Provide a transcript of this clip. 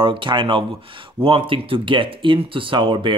Kind of wanting to get into sour beer.